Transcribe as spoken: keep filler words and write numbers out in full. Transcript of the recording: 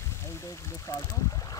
I will take this also.